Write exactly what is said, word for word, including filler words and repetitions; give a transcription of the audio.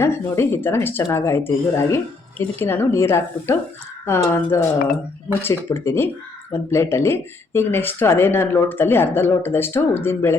ನೋಡಿ, ಈ ಥರ ಎಷ್ಟು ಚೆನ್ನಾಗಾಯಿತು ಇದು ರಾಗಿ. ಇದಕ್ಕೆ ನಾನು ನೀರು ಹಾಕ್ಬಿಟ್ಟು ಒಂದು ಮುಚ್ಚಿಟ್ಬಿಡ್ತೀನಿ ಒಂದು ಪ್ಲೇಟಲ್ಲಿ. ಈಗ ನೆಕ್ಸ್ಟು ಅದೇ ನಾನು ಲೋಟದಲ್ಲಿ ಅರ್ಧ ಲೋಟದಷ್ಟು ಉದ್ದಿನಬೇಳೆ.